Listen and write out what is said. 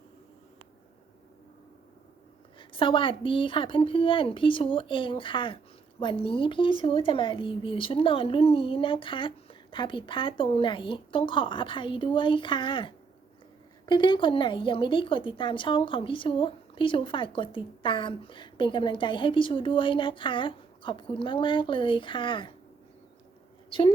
สวัสดีค่ะเพื่อนๆ พี่ชูเองค่ะ วันนี้พี่ชูจะมารีวิวชุดนอนรุ่นนี้นะคะ ถ้าผิดพลาดตรงไหนต้องขออภัยด้วยค่ะ เพื่อนๆคนไหนยังไม่ได้กดติดตามช่องของพี่ชู พี่ชูฝากกดติดตาม เป็นกำลังใจให้พี่ชูด้วยนะคะ ขอบคุณมากๆเลยค่ะ ชุด